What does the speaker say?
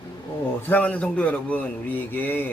사랑하는 성도 여러분, 우리에게